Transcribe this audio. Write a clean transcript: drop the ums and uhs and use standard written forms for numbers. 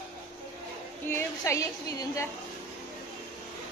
ये सही एक्सपीरियंस है।